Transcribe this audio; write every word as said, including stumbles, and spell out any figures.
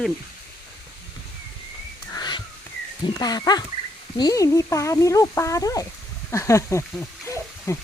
เห็นปลาป่ะ นี่มีปลา มีรูปปลาด้วย